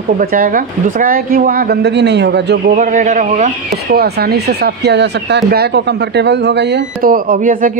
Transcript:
को बचाएगा। दूसरा है कि वहाँ गंदगी नहीं होगा, जो गोबर वगैरह होगा उसको आसानी से साफ किया जा सकता है, गाय को कंफर्टेबल होगा ये। तो ऑब्वियस है कि।